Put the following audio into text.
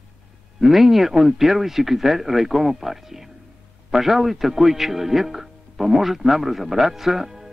Ныне он первый секретарь райкома партии. Пожалуй, такой человек поможет нам разобраться.